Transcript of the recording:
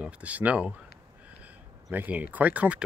Off the snow, making it quite comfortable.